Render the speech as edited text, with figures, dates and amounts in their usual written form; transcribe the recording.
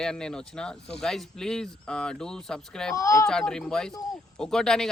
అని నేను వచ్చిన. So guys, please do subscribe HR Dream Boys. ఒక్కోటానికి.